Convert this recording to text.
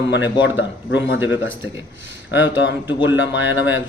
মানে বরদান ব্রহ্মাদেবের কাছ থেকে। তো আমি তো বললাম মায়া নামে।